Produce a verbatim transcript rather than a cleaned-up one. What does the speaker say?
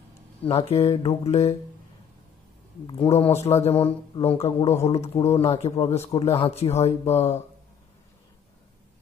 নাকে ঢুকলে গুঁড়ো মশলা যেমন লঙ্কা গুঁড়ো, হলুদ গুঁড়ো নাকে প্রবেশ করলে হাঁচি হয় বা।